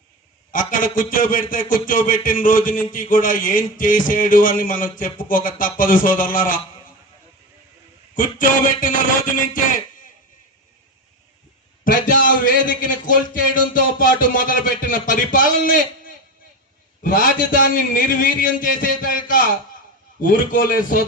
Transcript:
అక్కడ కూర్చోబెడితే కూర్చోబెట్టిన రోజు నుంచి కూడా ఏం చేసాడు అని మనం చెప్పుకోక తప్పదు సోదరులారా. కూర్చోబెట్టిన రోజు నుంచే ప్రజా వేదికని కూల్చేయడంతో పాటు మొదలుపెట్టిన పరిపాలనని రాజధానిని నిర్వీర్యం చేసేదాకా ఊరుకోలేదు.